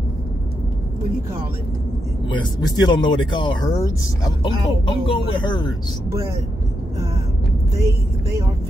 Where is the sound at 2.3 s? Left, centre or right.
Centre.